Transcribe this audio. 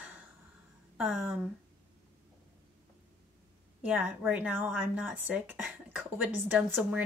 Yeah, right now I'm not sick. COVID is done somewhere.